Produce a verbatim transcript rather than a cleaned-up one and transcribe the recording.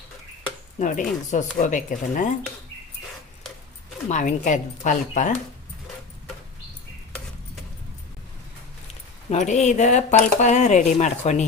ನೋಡಿ, ಹಿಂಗೆ ಸೋಸ್ಕೋಬೇಕು ಇದನ್ನು ಮಾವಿನಕಾಯಿ ಪಲ್ಪ. ನೋಡಿ, ಇದು ಪಲ್ಪ ರೆಡಿ ಮಾಡ್ಕೊಂಡು.